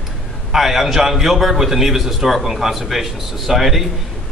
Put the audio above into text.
Hi, I'm John Gilbert with the Nevis Historical and Conservation Society.